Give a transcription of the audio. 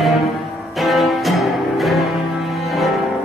(no speech)